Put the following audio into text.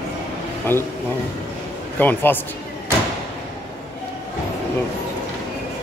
Come on, fast.